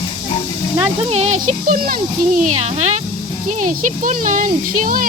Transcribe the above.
나중에 10분만 지희야, 하? 지희 10분만 치워야.